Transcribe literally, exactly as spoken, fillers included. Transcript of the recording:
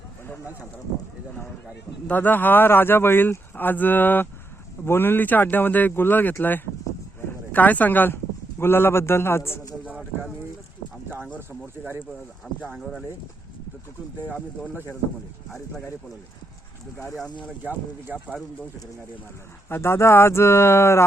पंढरनाथ शांताराम पवार याच्या नावावर गाडी पळवली. दादा, हा राजा बैल आज अ, बोनिवलीच्या अड्ड्यामध्ये गुलाल घेतलाय, काय सांगाल गुलालाबद्दल आज? बद्दल मला वाटतं की आम्ही आमच्या अंगावर समोरची गाडी प- आमच्या अंगावर आले तर तिथून ते आम्ही दोनला शहरात जमले, आरीतला गाडी पळवली. तर गाडी आम्ही मला गॅप गॅप काढून दोन सेकंद गाडी मारला. दादा, आज अ, रा-